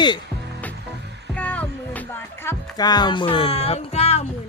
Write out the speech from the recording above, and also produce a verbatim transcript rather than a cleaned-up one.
เก้าหมื่นบาทครับ เก้าหมื่นครับ เก้าหมื่น